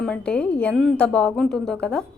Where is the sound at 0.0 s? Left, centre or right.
Centre.